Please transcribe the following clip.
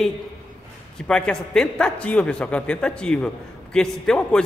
Que para que essa tentativa, pessoal, que é uma tentativa, porque se tem uma coisa